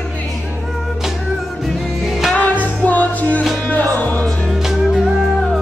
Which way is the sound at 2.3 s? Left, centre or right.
Left.